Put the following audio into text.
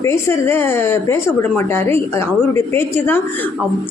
பேசுகிறத பேச விட மாட்டார். அவருடைய பேச்சு தான்.